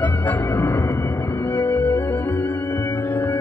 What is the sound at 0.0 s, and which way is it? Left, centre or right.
Music, left.